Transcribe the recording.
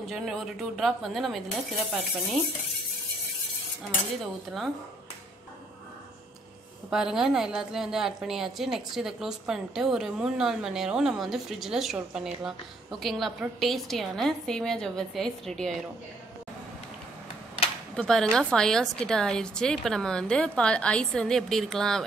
கொஞ்சம் ஒரு 2 ட்ராப் வந்து நம்ம இதில் சிரப் ஆட் பண்ணி நம்ம வந்து இதை ஊற்றலாம். பாருங்கள், நான் எல்லாத்துலேயும் வந்து ஆட் பண்ணியாச்சு. நெக்ஸ்ட் இதை க்ளோஸ் பண்ணிட்டு ஒரு 3-4 மணி நேரம் நம்ம வந்து ஃப்ரிட்ஜில் ஸ்டோர் பண்ணிடலாம். ஓகேங்களா? அப்புறம் டேஸ்டியான சேமியா ஜவ்வரிசி ஐஸ் ரெடி ஆயிரும். இப்போ பாருங்கள், 5 ஹவர்ஸ் கிட்ட ஆயிடுச்சு. இப்போ நம்ம வந்து ஐஸ் வந்து எப்படி இருக்கலாம்,